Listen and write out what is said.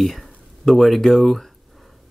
The way to go.